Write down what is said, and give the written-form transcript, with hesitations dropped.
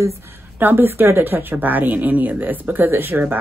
Don't be scared to touch your body in any of this because it's your body.